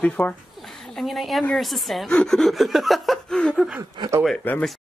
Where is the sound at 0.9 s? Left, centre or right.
Centre.